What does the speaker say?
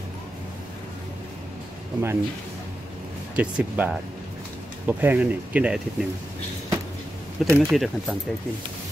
ประมาณ 70 บาท บ่แพงนั่นนี่ กินได้อาทิตย์หนึ่ง บ่ถึงอาทิตย์ดอก คันตั้งใจกิน